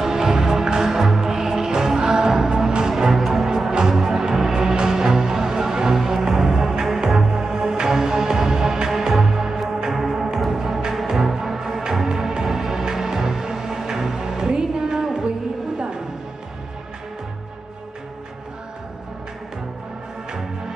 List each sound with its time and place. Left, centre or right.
0.0 s music: centre
2.9 s music: centre